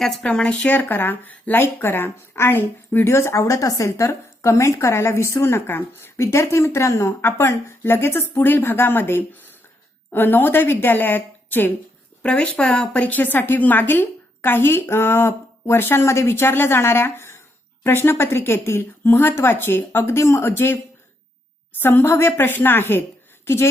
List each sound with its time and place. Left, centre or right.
0.0 s a woman's voice: centre; by 11.7 s left
12.2 s speech: centre